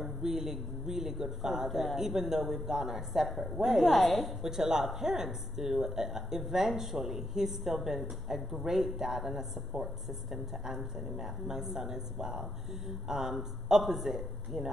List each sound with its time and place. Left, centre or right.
0.2 s a woman's voice: centre
4.5 s a woman's voice: centre
12.3 s a man's voice: centre